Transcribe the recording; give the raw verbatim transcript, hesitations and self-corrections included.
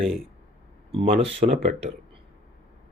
మనస్సున పెట్టరు.